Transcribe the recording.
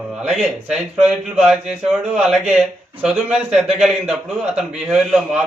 అలాగే సైన్స్ ప్రాజెక్టులు బాగా చేసేవాడు. అలాగే చదువు మీద శ్రద్ధ కలిగినప్పుడు అతని బిహేవియర్లో మార్పు.